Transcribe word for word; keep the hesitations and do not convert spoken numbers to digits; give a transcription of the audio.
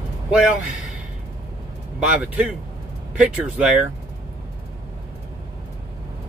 Well, by the two pictures there,